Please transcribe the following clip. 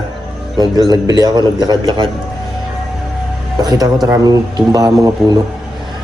Nagbili ako, naglakad-lakad. Nakita ko maraming tumba ang mga puno.